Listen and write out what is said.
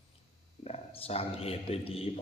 นะ สร้างเหตุได้ดี